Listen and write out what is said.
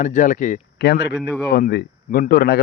వాణిజ్యాలకి కేంద్ర బిందువుగా ఉంది గుంటూరు నగరం.